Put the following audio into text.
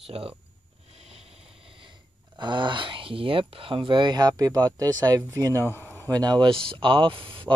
So, yep, I'm very happy about this. I've, you know, when I was off